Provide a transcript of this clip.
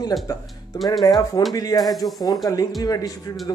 नहीं लगता। तो मैंने नया फ़ोन भी लिया है, जो फ़ोन का लिंक भी मैं डिस्क्रिप्शन में।